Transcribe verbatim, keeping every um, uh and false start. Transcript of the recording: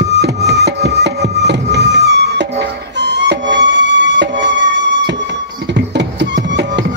(no speech)